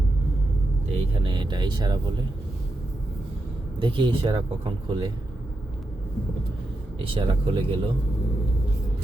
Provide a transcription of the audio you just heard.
তো এইখানে এটা ইশারা বলে, দেখি ইশারা কখন খুলে। ইশারা খুলে গেল।